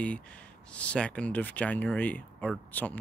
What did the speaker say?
2nd of January or something.